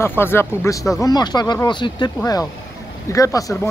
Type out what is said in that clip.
Para fazer a publicidade. Vamos mostrar agora para você em tempo real. Diga aí, parceiro. Bom.